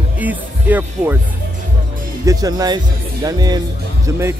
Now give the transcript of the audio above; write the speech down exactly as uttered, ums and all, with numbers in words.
East Airport. Get your nice Ghanaian, Jamaican.